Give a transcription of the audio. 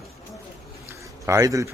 아이들.